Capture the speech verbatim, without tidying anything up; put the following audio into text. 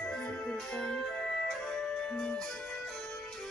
กินก่อน